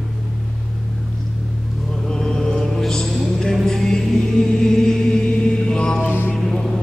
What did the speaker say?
Noi suntem fii la.